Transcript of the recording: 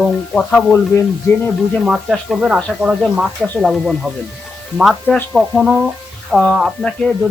কথা বলবেন, জেনে বুঝে মাছ চাষ করবেন। আশা করা যায় মাছ চাষে লাভবান হবেন। মাছ চাষ কখনো আপনাকে যদি